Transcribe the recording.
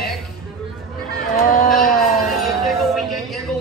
You giggle, we get giggle.